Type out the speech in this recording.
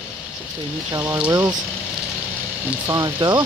16-inch alloy wheels and 5-door.